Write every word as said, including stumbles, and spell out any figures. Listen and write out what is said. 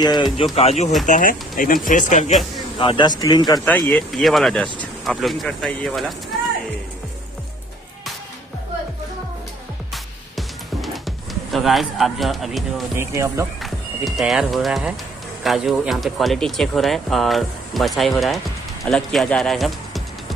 ये जो काजू होता है एकदम फ्रेश करके डस्ट क्लीन करता है, ये ये वाला डस्ट आप लोग करता है, ये वाला। तो गाइस आप जो अभी जो देख रहे हो आप लोग, अभी तैयार हो रहा है काजू, यहाँ पे क्वालिटी चेक हो रहा है और बछाई हो रहा है, अलग किया जा रहा है सब।